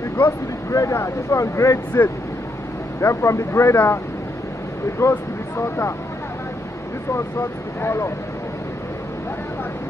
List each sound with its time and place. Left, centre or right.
0.7 s speech: left
5.0 s speech: left
7.2 s speech: left